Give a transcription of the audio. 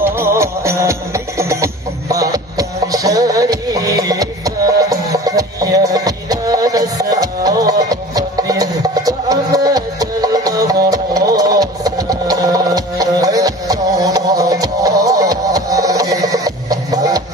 مكة شريفة، هيا بنا نسعى ونقبل كعبة المغروسة. الكون أضاء.